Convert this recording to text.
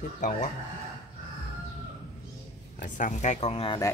Ship toàn quốc. Rồi xong cái con để.